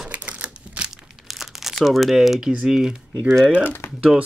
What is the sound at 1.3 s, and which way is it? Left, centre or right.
Crumpling, centre.